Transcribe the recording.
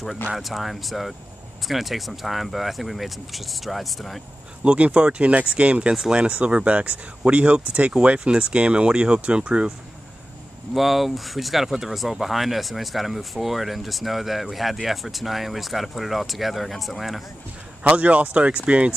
Short amount of time, so it's going to take some time, but I think we made some strides tonight. Looking forward to your next game against Atlanta Silverbacks. What do you hope to take away from this game, and what do you hope to improve? Well, we just got to put the result behind us, and we just got to move forward and just know that we had the effort tonight, and we just got to put it all together against Atlanta. How's your All-Star experience?